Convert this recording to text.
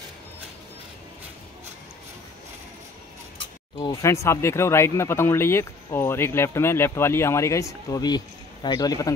तो फ्रेंड्स आप देख रहे हो राइट में पतंग उड़ रही है एक, और एक लेफ्ट में, लेफ्ट वाली है हमारी गाइस। तो अभी राइट वाली पतंग।